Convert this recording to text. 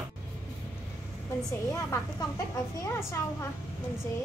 Mình sẽ bật cái công tắc ở phía sau ha. Mình sẽ.